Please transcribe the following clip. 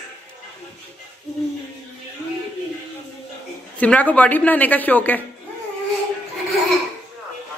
सिमरा को बॉडी बनाने का शौक है।